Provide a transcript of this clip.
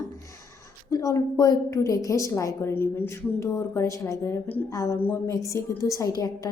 অল্প একটু রেখে সেলাই করে নেবেন, সুন্দর করে সেলাই করে নেবেন। আবার মেক্সি কিন্তু সাইডে একটা।